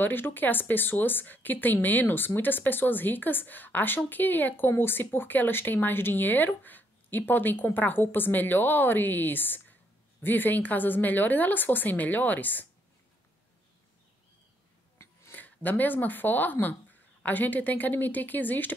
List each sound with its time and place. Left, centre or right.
0.0 s speech: left
15.3 s speech: left